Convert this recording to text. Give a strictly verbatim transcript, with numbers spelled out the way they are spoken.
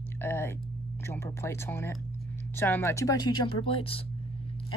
uh, jumper plates on it. Some uh, two by two jumper plates.